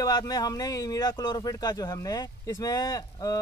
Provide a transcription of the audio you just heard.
बाद में हमने इमिडाक्लोप्रिड का जो हमने इसमें